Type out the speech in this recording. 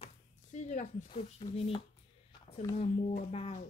See, they got some scriptures in it to learn more about.